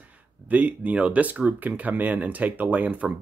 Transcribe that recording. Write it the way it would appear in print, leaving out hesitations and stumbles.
This group can come in and take the land from